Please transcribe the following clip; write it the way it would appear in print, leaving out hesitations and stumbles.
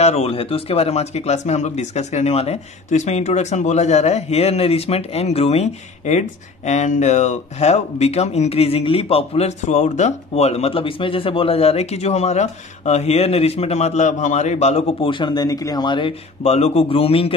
Role है, तो उसके बारे में आज के क्लास में हम लोग डिस्कस करने वाले हैं। तो इसमें इंट्रोडक्शन बोला जा रहा है, hair nourishment and grooming aids and have become increasingly popular throughout the world। मतलब इसमें जैसे बोला जा रहा है कि जो हमारा हेयर नरिशमेंट, मतलब हमारे बालों को पोषण देने के लिए, हमारे बालों को ग्रूमिंग।